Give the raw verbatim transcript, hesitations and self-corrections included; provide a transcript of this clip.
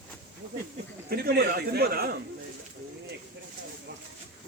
ತಿನ್ಬೋದಾ? ತಿನ್ಬೋದಾ?